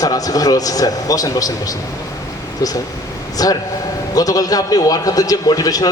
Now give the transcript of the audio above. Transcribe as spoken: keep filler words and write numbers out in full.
Sir, আছি, ভালো আছি স্যার। বসেন বসেন বসেন। তো স্যার, স্যার গতকালকে আপনি ওয়ার্কারদের যে মোটিভেশনাল।